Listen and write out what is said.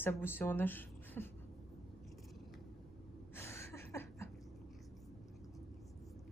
Бусеныш.